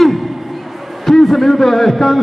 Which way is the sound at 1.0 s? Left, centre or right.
Centre.